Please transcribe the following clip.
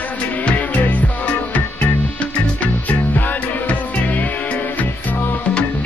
Here it comes. Can you hear me coming?